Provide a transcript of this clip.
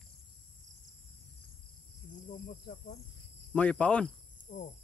Lumot sa kwan. Mo ipaon. Oh.